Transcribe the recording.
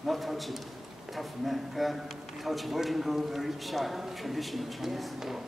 Not touch tough man, okay? Touch virgin girl, very shy, traditional Chinese girl.